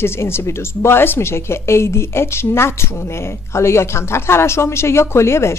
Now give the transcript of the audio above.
Insipidus باعث می‌شه که ADH نتونه، حالا یا کمتر ترشح می‌شه یا کلیه بهش.